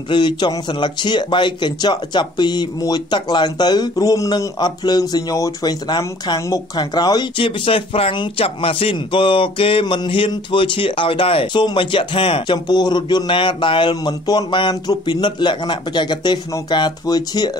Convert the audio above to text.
ឬចុងសន្លឹកឈៀកបែកកញ្ចក់ចាប់ពីមួយទឹកឡើងទៅ រួមនឹងអត់ភ្លើងសញ្ញោឆ្វេងស្ដាំខាងមុខខាងក្រោយ ជាពិសេសហ្វ្រាំងចាប់ម៉ាស៊ីនក៏គេមិនហ៊ានធ្វើឈៀកឲ្យដែរ។ សូមបញ្ជាក់ថា ចំពោះរថយន្តណាដែលមិនទាន់បានត្រួតពិនិត្យលក្ខណៈបច្ចេកទេសក្នុងការធ្វើឈៀក